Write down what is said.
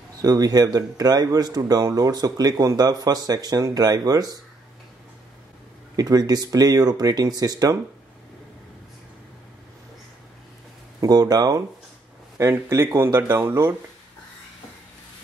So we have the drivers to download. So click on the first section, drivers. It will display your operating system. Go down and click on the download.